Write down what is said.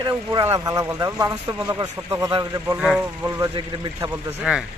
এটা উপরওয়ালা ভালো বলতে হবে। মানুষ তো মনে করে সত্য কথা বলবো, বলবো যে কিনা মিথ্যা বলতেছে। হ্যাঁ।